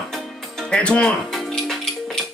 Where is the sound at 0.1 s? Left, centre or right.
Centre.